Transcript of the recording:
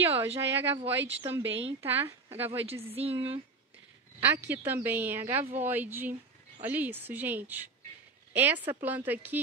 Aqui, ó, já é agavoide também, tá? Agavoidezinho. Aqui também é agavoide. Olha isso, gente. Essa planta aqui,